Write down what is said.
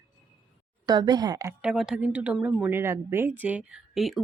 তবে হ্যাঁ, একটা কথা কিন্তু তোমরা মনে রাখবে যে এই।